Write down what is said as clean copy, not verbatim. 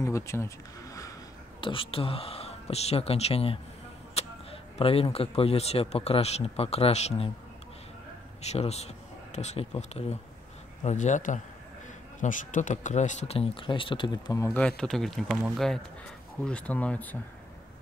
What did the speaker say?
Буду тянуть. Так что почти окончание. Проверим, как поведет себя покрашенный. Еще раз, так сказать, повторю, радиатор. Потому что кто-то красит, кто-то не красит, кто-то говорит помогает, кто-то говорит не помогает, хуже становится.